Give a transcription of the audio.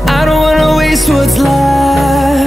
I don't wanna waste what's left.